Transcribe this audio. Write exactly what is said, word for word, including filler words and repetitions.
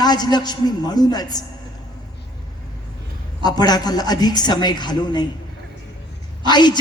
राजलक्ष्मी म्हणूनच आपण आता अधिक समय घालवू नये. आई.